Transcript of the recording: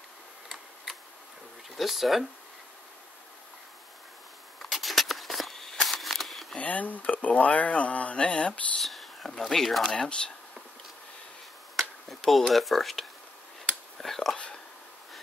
Over to this side. And put my wire on amps, or my meter on amps. Let me pull that first. Back off.